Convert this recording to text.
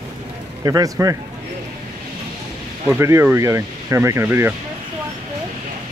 Hey friends, come here. What video are we getting? Here, I'm making a video.